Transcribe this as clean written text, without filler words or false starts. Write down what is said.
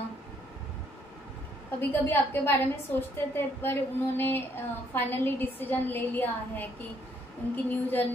कभी कभी आपके बारे में सोचते थे, पर उन्होंने फाइनली डिसीजन ले लिया है कि उनकी न्यू जर्नी।